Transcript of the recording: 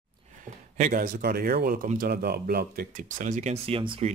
Hey guys, Ricardo here. Welcome to another Blog Tech Tips. And as you can see on screen